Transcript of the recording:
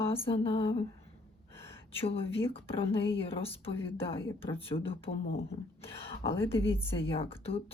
Сказана, чоловік про неї розповідає, про цю допомогу. Але дивіться, як тут.